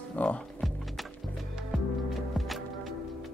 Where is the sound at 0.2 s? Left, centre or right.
Left.